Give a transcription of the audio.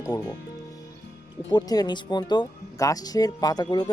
করব। উপর থেকে নিচ পর্যন্ত গাছের পাতাগুলোকে।